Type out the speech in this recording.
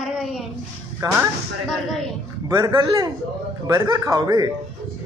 कहाँ? बर्गर ले, बर्गर खाओगे?